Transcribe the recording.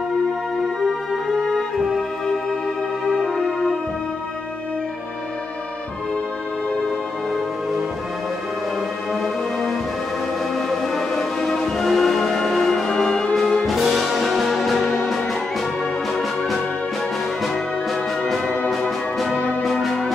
(no speech)